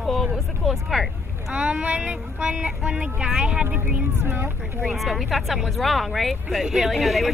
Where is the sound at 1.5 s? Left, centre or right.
Right.